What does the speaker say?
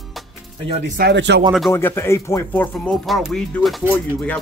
And y'all decide that y'all want to go and get the 8.4 from Mopar, we do it for you. We got